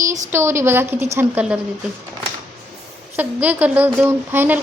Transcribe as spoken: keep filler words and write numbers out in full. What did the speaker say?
Story बघा किती छान कलर देते. सगळे कलर देऊन फायनल.